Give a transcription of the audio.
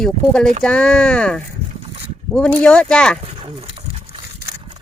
อยู่คู่กันเลยจ้า อุ้ยวันนี้เยอะจ้า